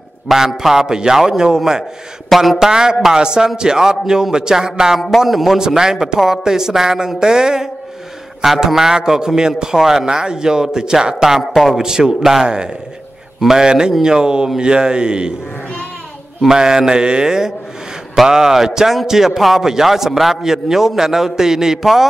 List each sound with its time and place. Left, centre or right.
0.3 s a man's voice: centre
2.2 s speech: centre
2.6 s a man's voice: centre
11.8 s a man's voice: centre
16.4 s a man's voice: centre